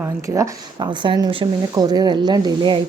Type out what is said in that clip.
വാങ്ങിക്കുക. അവസാന നിമിഷം പിന്നെ കൊറിയർ എല്ലാം ഡിലേ ആയി.